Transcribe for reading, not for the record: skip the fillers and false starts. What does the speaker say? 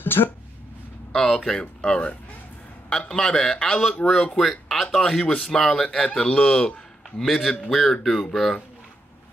Oh, okay. All right. My bad. I looked real quick. I thought he was smiling at the little midget weird dude, bro.